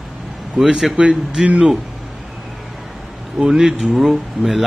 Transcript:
Kò í ṣe pé Dino onídùúró.